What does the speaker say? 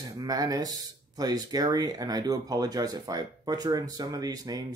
Maness plays Gary, and I do apologize if I butcher in some of these names.